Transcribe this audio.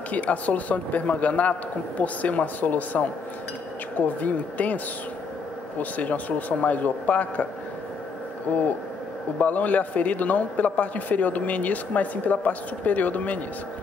Que a solução de permanganato, por ser uma solução de cor vinho intenso, ou seja, uma solução mais opaca, o balão ele é aferido não pela parte inferior do menisco, mas sim pela parte superior do menisco.